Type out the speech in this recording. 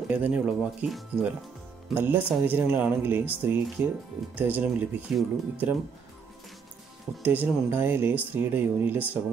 വേദന ഉളവാക്കി എന്ന് വരാം. നല്ല സാഹചര്യങ്ങളാണെങ്കിലേ സ്ത്രീക്ക് ഉത്തേജനം ലഭിക്കുകയുള്ളൂ. ഇത്തരം ഉത്തേജനമുണ്ടായാലേ സ്ത്രീയുടെ യോനിയിലെ സ്രവം.